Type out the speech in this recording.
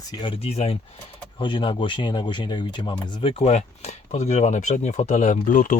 R-Design. Chodzi na nagłośnienie, tak jak widzicie, mamy zwykłe, podgrzewane przednie fotele, Bluetooth.